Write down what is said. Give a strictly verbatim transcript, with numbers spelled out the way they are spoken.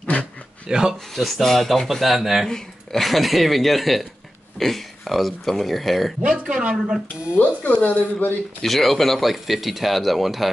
Yep, just uh, don't put that in there. I didn't even get it. I was filming your hair. What's going on, everybody? What's going on, everybody? You should open up like fifty tabs at one time.